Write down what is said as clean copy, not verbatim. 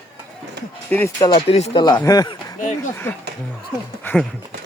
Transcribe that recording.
30 তলা, 30 তলা।